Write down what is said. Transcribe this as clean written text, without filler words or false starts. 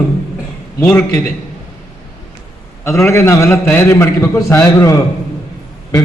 3ಕ್ಕಿದೆ. ಅದರೊಳಗೆ ನಾವೆಲ್ಲ ತಯಾರಿ ಮಾಡ್ಕೋಬೇಕು. ಸಾಹೇಬರು.